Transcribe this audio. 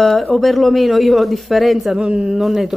O perlomeno io differenza non ne trovo.